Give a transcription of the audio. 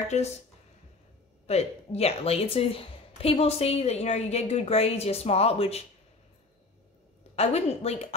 But yeah, like, people see that, you know, you get good grades, you're smart, which I wouldn't, like,